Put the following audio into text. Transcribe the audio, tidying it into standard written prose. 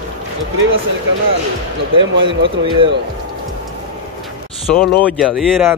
Suscríbanse al canal. Nos vemos en otro video. Solo Yadira.